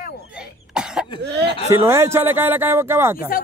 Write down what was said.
Si lo echa, le cae la calle boca vaca.